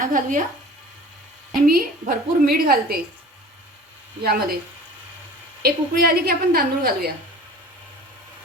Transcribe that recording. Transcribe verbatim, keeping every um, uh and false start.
घालूया आणि मी भरपूर मीठ घालते यामध्ये. एक उकळी आली की आपण तांदूळ घालूया.